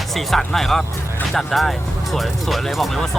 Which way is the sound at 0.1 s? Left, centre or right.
Centre.